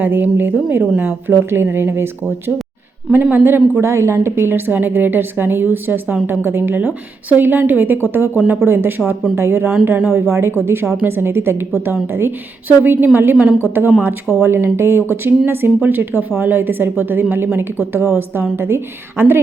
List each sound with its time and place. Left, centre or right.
0.0 s a woman's voice: right